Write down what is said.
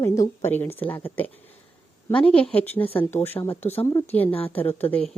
ಎಂದು ಪರಿಗಣಿಸಲಾಗುತ್ತೆ. ಮನೆಗೆ ಹೆಚ್ಚಿನ ಸಂತೋಷ ಮತ್ತು ಸಮೃದ್ಧಿಯನ್ನು ತರುತ್ತದೆ.